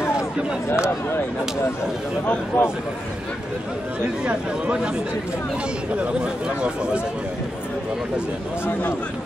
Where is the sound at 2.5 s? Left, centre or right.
Left.